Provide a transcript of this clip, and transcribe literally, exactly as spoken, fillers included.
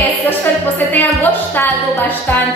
Eu espero que você tenha gostado bastante.